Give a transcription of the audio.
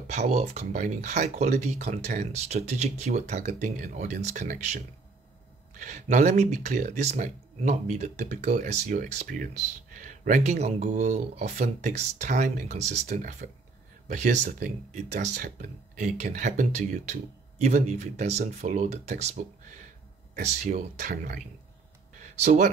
Power of combining high quality content, strategic keyword targeting, and audience connection. Now, let me be clear, this might not be the typical SEO experience. Ranking on Google often takes time and consistent effort. But here's the thing, it does happen, and it can happen to you too, even if it doesn't follow the textbook SEO timeline. So what